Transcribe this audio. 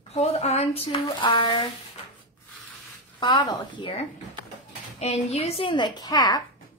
Hold on to our bottle here, and using the cap,